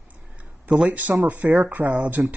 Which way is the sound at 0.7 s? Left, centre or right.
Right.